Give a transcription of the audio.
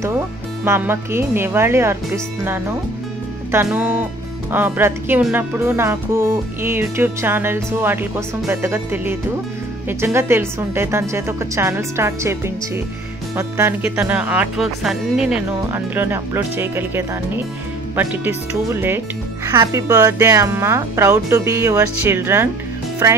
తో మా అమ్మకి నివాళి అర్పిస్తున్నాను. తను బ్రతికి ఉన్నప్పుడు నాకు ఈ యూట్యూబ్ ఛానల్స్ వాటి కోసం పెద్దగా తెలీదు. నిజంగా తెలుసుంటే తన చేత ఒక ఛానల్ స్టార్ట్ చేపించి మొత్తానికి తన ఆర్ట్ వర్క్స్ అన్నీ నేను అందులోనే upload చేయగలిగేదాన్ని. But it is too late. Happy birthday అమ్మ, proud to be your children.